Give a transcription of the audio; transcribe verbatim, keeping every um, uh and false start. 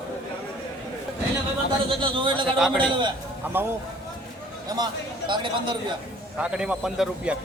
કાકડી. આમાં હું? એમાં કાકડી પંદર રૂપિયા. કાકડીમાં પંદર રૂપિયા.